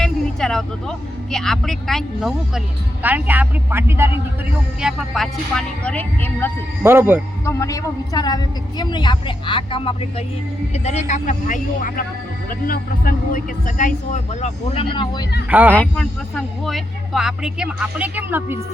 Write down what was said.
ટાઈમથી વિચાર આવતો હતો કે આપણે કાંઈક નવું કરીએ, કારણ કે આપણી પાટીદારની દીકરીઓ ક્યાં પણ પાછી પાની કરે એમ નથી. તો મને એવો વિચાર આવ્યો કે કેમ નહીં આપણે આ કામ આપણે કરીએ કે દરેક આપણા ભાઈઓ, આપણા લગ્ન પ્રસંગ હોય કે સગાઈ હોય, બોલામણા હોય, કાંઈ પણ પ્રસંગ હોય તો આપણે કેમ ન પીરસીએ?